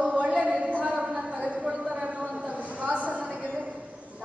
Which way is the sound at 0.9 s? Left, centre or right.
Centre.